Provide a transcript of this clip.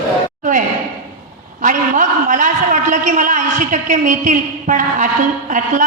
आणि मग मला असं वाटलं की मला 80% मिळतील, पण.